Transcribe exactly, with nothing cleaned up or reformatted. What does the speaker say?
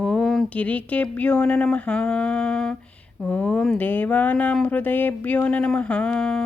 ఓం కిరీకేభ్యో నమః. ఓం దేవానాం హృదయేభ్యో నమః.